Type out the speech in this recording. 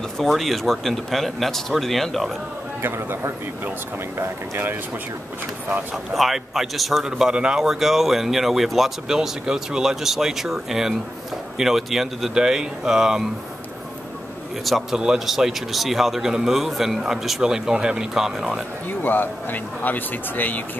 Authority has worked independent, and that's sort of the end of it. Governor, the heartbeat bill's coming back again. What's your thoughts on that? I just heard it about an hour ago, and you know, we have lots of bills that go through a legislature, and you know, at the end of the day, it's up to the legislature to see how they're going to move, and I just really don't have any comment on it. You, I mean, obviously today you came